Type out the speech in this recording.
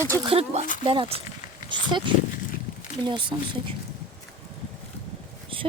Kırık bak Berat. Sök. Biliyorsan sök. Sök.